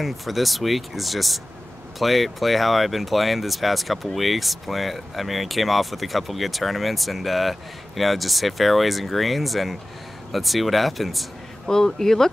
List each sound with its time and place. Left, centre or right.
0.0 s speech: centre
11.6 s speech: centre